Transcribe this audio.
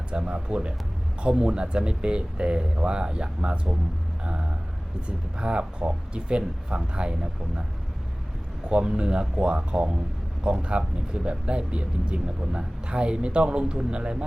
จะมาพูดแบบข้อมูลอาจจะไม่เป๊ะ แต่ว่าอยากมาชม ประสิทธิภาพของกิฟเฟนฝั่งไทยนะผมนะ ความเหนือกว่าของกองทัพนี่คือแบบได้เปรียบจริงๆนะผมนะ ไทยไม่ต้องลงทุนอะไร